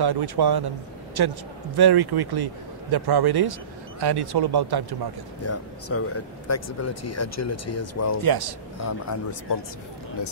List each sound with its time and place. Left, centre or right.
0.0 s a man's voice: right
5.4 s speech: left
8.2 s a man's voice: right
8.7 s speech: left